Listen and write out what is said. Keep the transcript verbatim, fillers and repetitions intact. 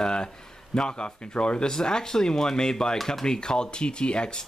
Uh, knockoff controller. This is actually one made by a company called T T X.